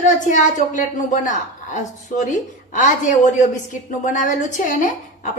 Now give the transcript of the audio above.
છે આ ચોકલેટનું સોરી, આ જે ઓરિયો બિસ્કિટનું બનાવેલું છે એને.